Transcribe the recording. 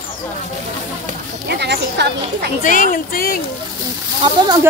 Ya tak kasih tok iki. Encing, encing. Apa mau?